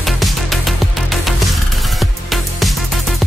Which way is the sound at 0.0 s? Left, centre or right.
Centre.